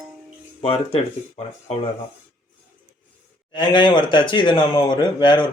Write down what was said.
வறுத்து எடுத்துக்க போகிறேன், அவ்வளோதான். தேங்காயும் வறுத்தாச்சு. இதை நம்ம வேற ஒரு